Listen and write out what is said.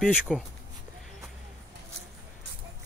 Печку.